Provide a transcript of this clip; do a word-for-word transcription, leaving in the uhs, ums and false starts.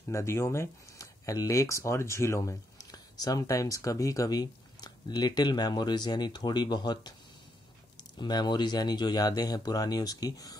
नदियों में, and lakes और झीलों में। समटाइम्स कभी कभी, लिटिल मेमोरीज यानी थोड़ी बहुत मेमोरीज यानी जो यादें हैं पुरानी उसकी।